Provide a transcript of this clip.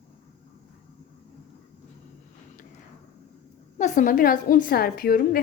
Masama biraz un serpiyorum ve